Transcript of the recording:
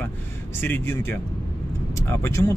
в серединке. А почему